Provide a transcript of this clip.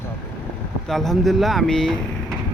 তো আলহামদুলিল্লাহ আমি।